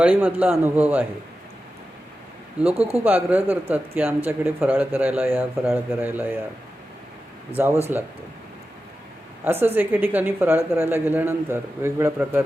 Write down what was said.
दिवाळीमधला अनुभव आहे. लोक खूप आग्रह करतात की आमच्याकडे फराळ करायला या, फराळ करायला या. जावंच लागतं. असंच एके ठिकाणी फराळ करायला गेल्यानंतर वेगवेगळ्या प्रकार.